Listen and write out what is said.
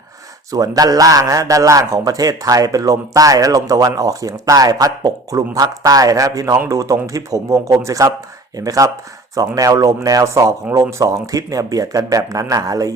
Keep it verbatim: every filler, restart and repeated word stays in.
ส่วนด้านล่างฮะด้านล่างของประเทศไทยเป็นลมใต้และลมตะวันออกเฉียงใต้พัดปกคลุมภาคใต้นะพี่น้องดูตรงที่ผมวงกลมสิครับ เห็นไหมครับสองแนวลมแนวสอบของลมสองทิศเนี่ยเบียดกันแบบหนาๆเลย